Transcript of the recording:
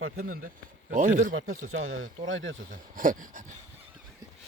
밟혔는데? 아니. 제대로 밟혔어. 자, 자, 또라이 됐어. 자.